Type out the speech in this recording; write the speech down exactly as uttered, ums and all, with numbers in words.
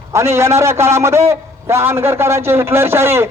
आणि येणाऱ्या काळामध्ये या अनगरकरांची हिटलरशाही.